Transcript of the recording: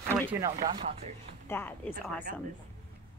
I went to an Elton John concert. That is awesome.